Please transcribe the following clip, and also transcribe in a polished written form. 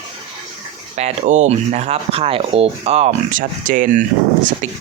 8 โอห์มนะครับ ค่ายโอบอ้อมชัดเจนสติก